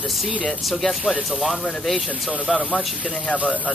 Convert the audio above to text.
To seed it. So guess what? It's a lawn renovation. So in about a month, she's going to have a